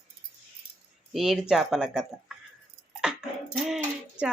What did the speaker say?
ఏడు చేపల కథ.